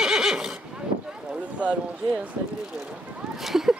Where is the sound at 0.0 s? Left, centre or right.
Centre.